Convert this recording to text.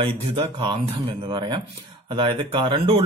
വൈദ്യുത കാന്തം എന്ന് പറയാം. അതായത് കറണ്ട്.